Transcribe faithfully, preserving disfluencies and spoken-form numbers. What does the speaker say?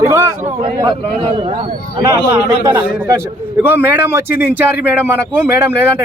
ఇగో అన్న, అన్న, అన్న, ఒక నిమిషం. ఇగో మేడం వచ్చింది, ఇన్ఛార్జ్ మేడం మనకు. మేడం లేదంటే.